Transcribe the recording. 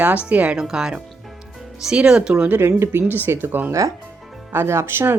ஜாஸ்தி ஆகிடும் காரம். சீரகத்தூள் வந்து 2 பிஞ்சு சேர்த்துக்கோங்க. அது ஆப்ஷனல்.